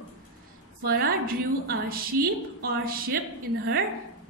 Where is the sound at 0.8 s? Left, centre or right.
Right.